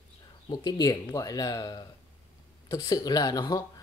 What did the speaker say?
Một cái điểm gọi là thực sự là nó.